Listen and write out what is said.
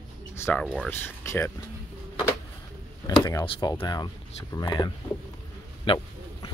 Star Wars kit. Anything else fall down? Superman. Nope.